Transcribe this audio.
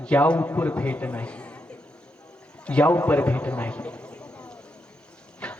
या उपर भेट नाही, या उपर भेट नाही.